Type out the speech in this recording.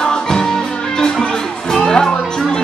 I'm sitting here in disbelief at how it truly.